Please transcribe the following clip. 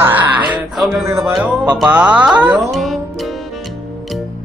네, 다음 영상에서 봐요. 빠빠. 안녕.